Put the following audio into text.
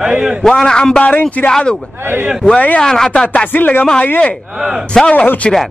Waana cambaarayn jiray cadowga. Waayahan xataa tacsiin lagama hayee, saa wax u jiraan.